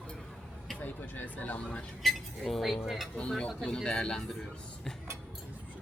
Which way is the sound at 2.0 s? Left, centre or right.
Centre.